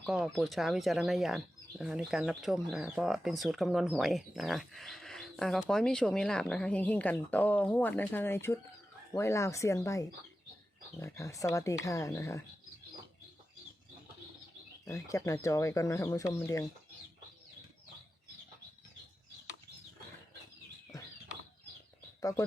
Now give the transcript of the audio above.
ก็โปรดใช้วิจารณญาณนะคะในการรับชมนะคะเพราะเป็นสูตรคำนวณหวยนะคะ ก็ขอให้มีโชคมีลาภนะคะเฮงๆกันต่องวดนะคะในชุด หวยลาวเซียนใบ นะคะ สวัสดีค่ะนะคะ แคปหน้าจอไว้ก่อนนะคะคุณผู้ชมเรียง ปรากฏ